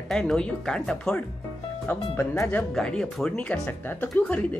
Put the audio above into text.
I know you can't afford. अब बंदा जब गाड़ी अफोर्ड नहीं कर सकता तो क्यों खरीदे?